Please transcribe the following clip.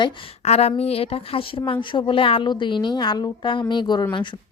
আর আমি এটা খাসির মাংস বলে আলু দিইনি, আলুটা আমি গরুর মাংস।